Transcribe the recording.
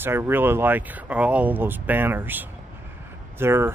I really like are all those banners. They're